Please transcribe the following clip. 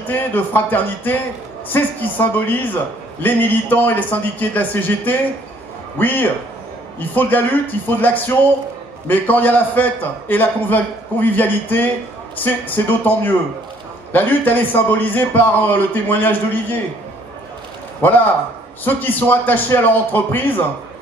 De fraternité, c'est ce qui symbolise les militants et les syndiqués de la CGT. Oui, il faut de la lutte, il faut de l'action, mais quand il y a la fête et la convivialité, c'est d'autant mieux. La lutte, elle est symbolisée par le témoignage d'Olivier. Voilà, ceux qui sont attachés à leur entreprise.